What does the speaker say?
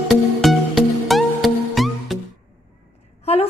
Hello.